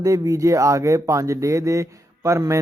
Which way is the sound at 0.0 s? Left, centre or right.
Right.